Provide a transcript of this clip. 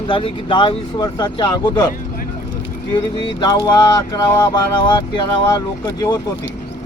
झाली की 10-20 वर्षाच्या अगोदर तेरवी, 10वा, 11वा, 12वा, 13वा लोक जेवत होते.